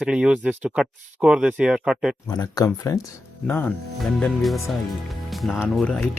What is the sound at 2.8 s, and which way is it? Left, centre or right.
Speech, left.